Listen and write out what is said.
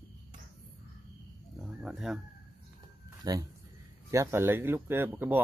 Đó, các bạn thấy không? Đây, ghép và lấy cái lúc cái bo.